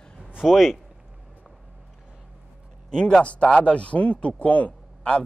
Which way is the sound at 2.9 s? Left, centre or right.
Centre.